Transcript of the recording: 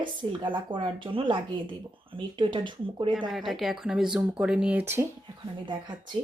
সিলগালা করার জন্য লাগিয়ে দিব। আমি একটু এটা জুম করে ক্যামেরাটাকে এখন আমি জুম করে নিয়েছি, এখন আমি দেখাচ্ছি।